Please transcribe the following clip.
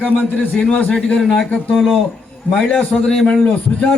మంత్రి శ్రీనివాసరెడ్డి గారి నాయకత్వంలో మహిళా సోదరీమణులు.